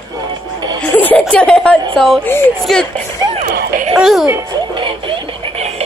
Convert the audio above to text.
Get your hands.